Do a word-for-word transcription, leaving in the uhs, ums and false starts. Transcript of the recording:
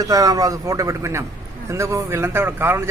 Sitaramaraju photo పెట్టుకున్నాం. ఎందుకు? వీళ్ళంతా కూడా కారణం.